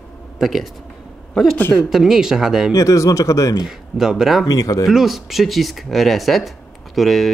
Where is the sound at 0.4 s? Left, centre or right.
Centre.